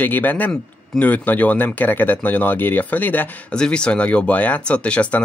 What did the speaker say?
Nem nőtt nagyon, nem kerekedett nagyon Algéria fölé, de azért viszonylag jobban játszott, és aztán.